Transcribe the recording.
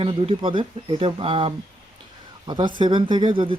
এখানে দুটি পদের এটা, অর্থাৎ 7 থেকে যদি